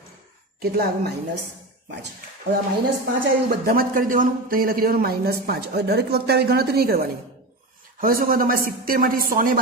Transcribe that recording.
કેટલા આવે? -5. હવે આ -5 આવ્યું, બધામાં જ કરી દેવાનું. તો અહીં લખી દેવાનું -5. હવે દરેક વખતે આવી ગણતરી નહીં કરવાની. હવે શું કરવાનું? તમારે 70માંથી 100ને.